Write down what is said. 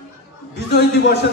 বিজয় দিবসের।